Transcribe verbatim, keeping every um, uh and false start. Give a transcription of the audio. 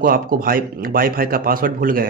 को आपको भाई वाईफाई का पासवर्ड भूल गए।